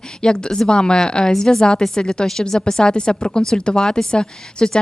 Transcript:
Як з вами зв'язатися для того, щоб записатися, проконсультуватися?